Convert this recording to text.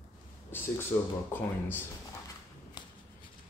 Six of coins.